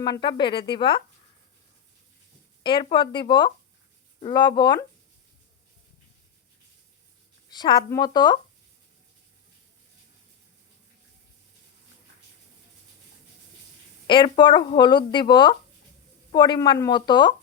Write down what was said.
পরিমাণটা বেড়ে দিবা। এরপর দিব লবণ স্বাদ মতো। এরপর হলুদ দিব পরিমাণ মতো।